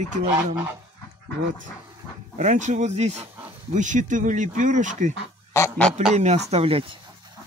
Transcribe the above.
Килограмма. Вот. Раньше вот здесь высчитывали перышки на племя оставлять.